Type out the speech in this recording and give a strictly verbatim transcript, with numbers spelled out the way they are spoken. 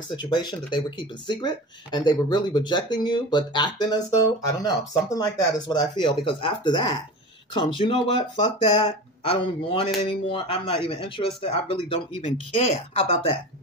Situation that they were keeping secret and they were really rejecting you, but acting as though, I don't know, something like that is what I feel, because after that comes, you know what, fuck that. I don't even want it anymore. I'm not even interested. I really don't even care. How about that?